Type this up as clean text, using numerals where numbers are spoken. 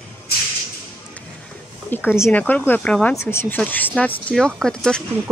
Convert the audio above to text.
И корзина круглая, Прованс 816, легкая, это тоже, по-моему,